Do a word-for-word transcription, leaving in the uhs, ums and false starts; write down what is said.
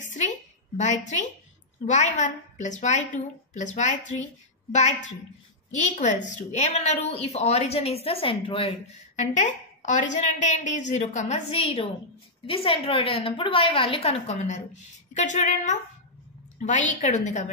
Three by three y one plus y two plus y three by three equals to ఏమన్నారు? If origin is the centroid అంటే origin అంటే ఏంటి? Zero comma zero. ఇది centroid అన్నప్పుడు y value కనుక్కోమన్నారు. ఇక్కడ చూడండి మా, వై ఇక్కడ ఉంది కాబట్టి.